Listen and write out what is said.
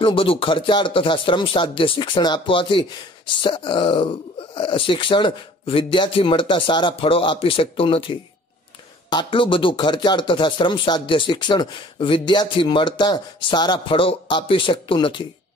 બધું ખર્ચાળ તથા શ્રમ સાધ્ય શિક્ષણ આપવાથી શિક્ષણ વિદ્યાથી મળતા સારા ફળો આપી શકતું નથી. આટલું બધું ખર્ચાળ તથા શ્રમ સાધ્ય શિક્ષણ વિદ્યાથી મળતા સારા ફળો આપી શકતું નથી.